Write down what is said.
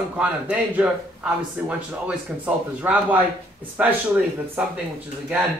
Kind of danger. Obviously, one should always consult his rabbi, especially if it's something which is, again,